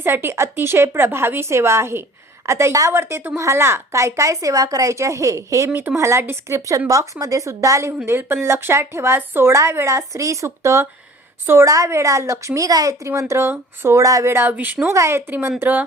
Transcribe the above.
साठी अतिशय प्रभावी सेवा आहे. आता यावर ते तुम्हाला काय काय सेवा करायची आहे हे मी तुम्हाला डिस्क्रिप्शन बॉक्समध्ये सुद्धा लिहून देईल, पण लक्षात ठेवा, 16 वेळा श्री सुक्त, 16 वेळा लक्ष्मी गायत्री मंत्र, 16 वेळा विष्णू गायत्री मंत्र.